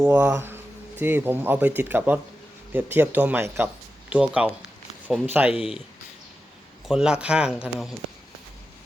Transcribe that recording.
ตัว ที่ผมเอาไปติดกับรถเปรียบเทียบตัวใหม่กับตัวเก่า ผมใส่ คนละข้างกันครับผม